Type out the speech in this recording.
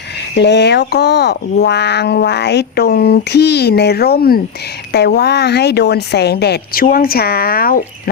แล้วก็วางไว้ตรงที่ในร่ม แต่ว่าให้โดนแสงแดดช่วงเช้า